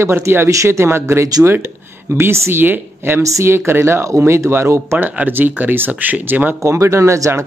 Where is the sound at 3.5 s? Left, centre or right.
Right.